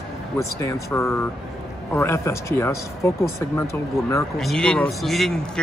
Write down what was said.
Which stands for, or FSGS, focal segmental glomerular sclerosis. You didn't.